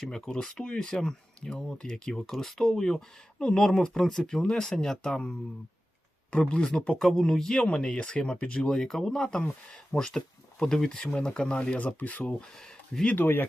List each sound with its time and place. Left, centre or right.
0.0 s speech: centre
8.7 s speech: centre
11.9 s speech: left
12.5 s speech: centre
13.1 s speech: left